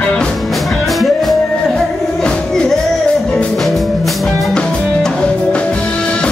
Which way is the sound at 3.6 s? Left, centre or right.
Centre.